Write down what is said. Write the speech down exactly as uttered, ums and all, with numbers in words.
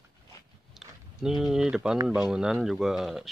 Ini depan bangunan juga.